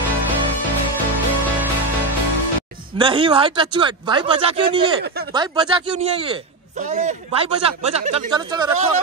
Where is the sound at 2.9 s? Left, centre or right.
Centre.